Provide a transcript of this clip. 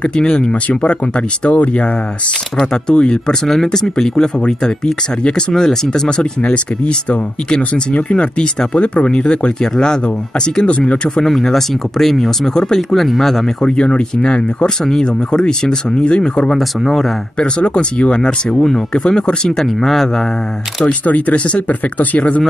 Que tiene la animación para contar historias. Ratatouille, personalmente es mi película favorita de Pixar, ya que es una de las cintas más originales que he visto, y que nos enseñó que un artista puede provenir de cualquier lado. Así que en 2008 fue nominada a 5 premios: Mejor Película Animada, Mejor Guión Original, Mejor Sonido, Mejor Edición de Sonido y Mejor Banda Sonora, pero solo consiguió ganarse uno, que fue Mejor Cinta Animada. Toy Story 3 es el perfecto cierre de una